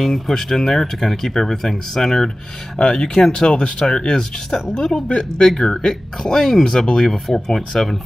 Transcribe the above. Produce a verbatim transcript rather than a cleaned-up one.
Pushed in there to kind of keep everything centered. Uh, you can tell this tire is just that little bit bigger. It claims, I believe, a four point seven.